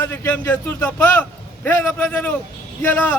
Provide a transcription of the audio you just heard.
రాజకీయం చేస్తున్నారు తప్ప పేద ప్రజలు ఇలా.